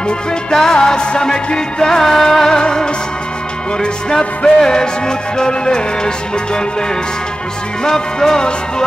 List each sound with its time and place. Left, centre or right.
0.3 s music: centre
2.5 s music: left
4.6 s music: left
7.8 s music: left